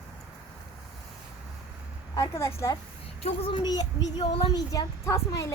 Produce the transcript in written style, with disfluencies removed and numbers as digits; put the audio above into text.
Arkadaşlar, çok uzun bir video olamayacak. Tasmayla.